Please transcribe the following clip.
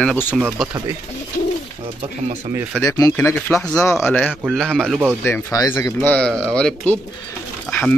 أنا بص مربطها بايه؟ مربطها بمسامير، فديك ممكن اجي في لحظة الاقيها كلها مقلوبة قدام، فعايز أجيب لها قوالب طوب.